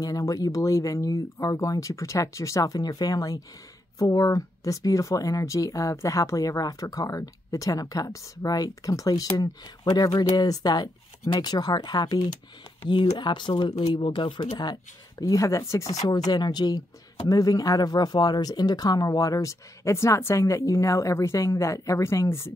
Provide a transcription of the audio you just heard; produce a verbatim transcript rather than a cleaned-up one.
In and what you believe in. You are going to protect yourself and your family for this beautiful energy of the Happily Ever After card, the Ten of Cups, right? Completion, whatever it is that makes your heart happy, you absolutely will go for that. But you have that Six of Swords energy, moving out of rough waters into calmer waters. It's not saying that you know everything, that everything's